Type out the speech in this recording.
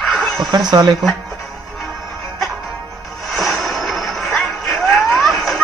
पकड़ साले को।